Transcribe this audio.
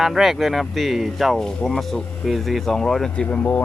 านแรกเลยนะครับที่เจ้าโคมัสุ PC 200 เดือน10 MO.